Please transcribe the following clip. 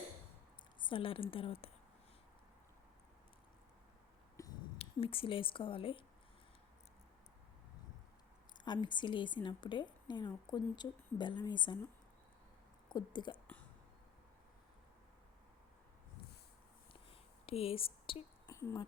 చల్లారిన తర్వాత మిక్సీలో వేసుకోవాలి. ఆ మిక్సీలో వేసినప్పుడే నేను కొంచెం బెల్లం వేసాను, కొద్దిగా. టేస్ట్.